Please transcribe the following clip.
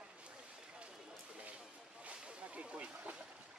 ណាគេអង្គុយ?